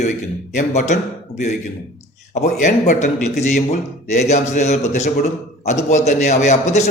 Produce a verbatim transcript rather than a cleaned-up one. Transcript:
ഉപയോഗിക്കുന്നു, M button ഉപയോഗിക്കുന്നു. അപ്പോൾ N button click ചെയ്യുമ്പോൾ രേഖാംശ രേഖകൾ പ്രത്യക്ഷപ്പെടും. അതുപോലെ തന്നെ അവയെ അപ്രത്യക്ഷ.